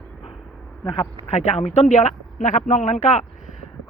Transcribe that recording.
นะครับ ใครจะเอามีต้นเดียวละนะครับ นอกนั้นก็